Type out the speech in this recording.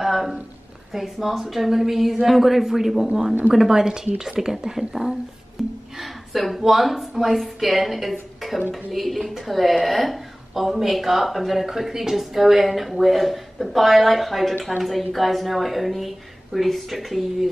face mask, which I'm going to be using. Oh my god, I really want one. I'm going to buy the tea just to get the headband. So once my skin is completely clear of makeup, I'm going to quickly just go in with the Biolite Hydra Cleanser. You guys know I only really strictly use